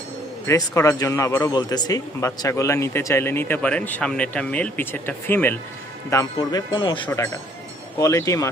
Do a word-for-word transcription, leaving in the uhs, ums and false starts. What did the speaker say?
Race করার জন্য আবারও বলতেছি, বাচ্চাগুলা নিতে চাইলে নিতে পারেন। সামনেরটা মেল, পিছেরটা ফিমেল। দাম পড়বে পনেরোশো টাকা। কোয়ালিটি।